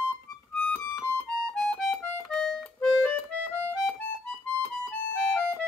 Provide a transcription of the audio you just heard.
(no speech)